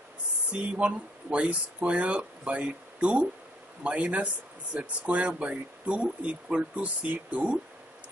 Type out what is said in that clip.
C1 y square by 2 minus z square by 2 equal to C2.